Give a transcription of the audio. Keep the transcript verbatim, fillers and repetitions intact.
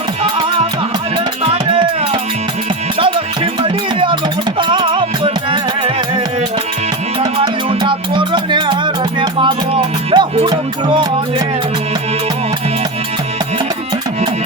હારે તારે સલખી મળી અનુતાપ રે કરવાયુના તોરણે રમે મારો એ હુડપરો રે.